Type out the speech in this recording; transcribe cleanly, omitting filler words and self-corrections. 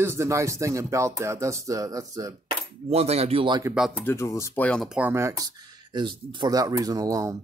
Is the nice thing about that. That's the one thing I do like about the digital display on the Parmak, is for that reason alone.